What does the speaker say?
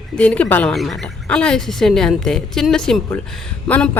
దీనికి బలం అనమాట. అలా వేసేసేయండి, అంతే. చిన్న సింపుల్. మనం.